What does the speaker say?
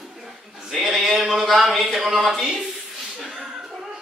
Seriell monogam heteronormativ.